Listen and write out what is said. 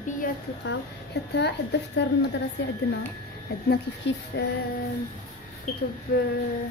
تلقاو حتى الدفتر المدرسي عندنا كيف كيف كتب.